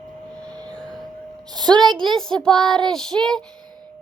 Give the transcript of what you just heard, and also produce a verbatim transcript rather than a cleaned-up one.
Sürekli siparişi.